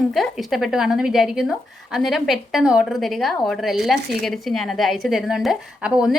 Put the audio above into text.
നിങ്ങൾക്ക് ഇഷ്ടപ്പെട്ടു കാണുമെന്ന് വിചാരിക്കുന്നു. അന്നേരം പെട്ടെന്ന് ഓർഡർ തരിക. ഓർഡർ എല്ലാം സ്വീകരിച്ച് ഞാനത് അയച്ചു തരുന്നുണ്ട്. അപ്പോൾ ഒന്ന്.